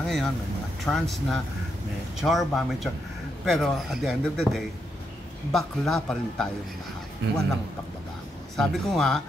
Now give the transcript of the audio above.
Ngayon, may mga trans na, may chorba, may chorba. Pero at the end of the day, bakla pa rin tayong lahat. Walang pagbabago. Sabi ko nga,